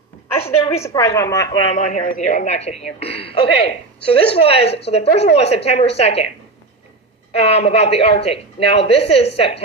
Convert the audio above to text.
I should never be surprised when I'm on here with you. I'm not kidding you. Okay, so the first one was September 2nd, about the Arctic. Now this is September.